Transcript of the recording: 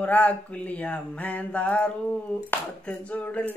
राख लिया मैं दारू, हाथ जोड़।